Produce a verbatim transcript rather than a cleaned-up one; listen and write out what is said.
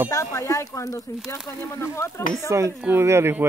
Tapa allá y cuando sintieron que veníamos nosotros. Un zancudo, hijo.